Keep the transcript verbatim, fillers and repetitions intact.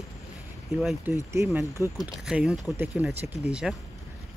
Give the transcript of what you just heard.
Eloko ya litoi te, malgré kutu crayon ekotaki oyo natiaki déjà.